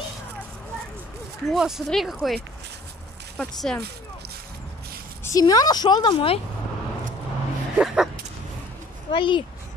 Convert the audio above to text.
Во, смотри, какой пацан. Семен ушел домой. Вали.